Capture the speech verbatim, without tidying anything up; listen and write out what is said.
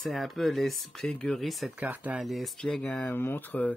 C'est un peu l'espièglerie cette carte, hein. Elle est espiègle, hein, montre.